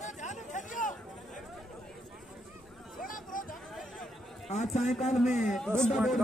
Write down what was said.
आज सायकाल में।